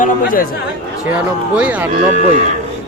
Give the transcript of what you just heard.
96 আর 90।